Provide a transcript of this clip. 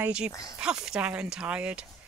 Made you puffed out and tired.